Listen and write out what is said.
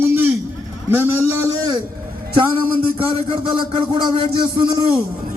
ఉంది, మేము వెళ్ళాలి. చాలా మంది కార్యకర్తలు అక్కడ కూడా వెయిట్ చేస్తున్నారు.